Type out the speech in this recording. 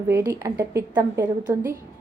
వేడి అంటే పిత్తం పెరుగుతుంది.